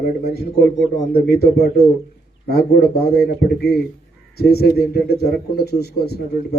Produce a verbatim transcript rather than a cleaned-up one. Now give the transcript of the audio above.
అలాంటి మనిషిని కోల్పోవడం అందరు మీతో పాటు నాకు కూడా బాధ అయినప్పటికీ చేసేది ఏంటంటే జరగకుండా చూసుకోవాల్సినటువంటి.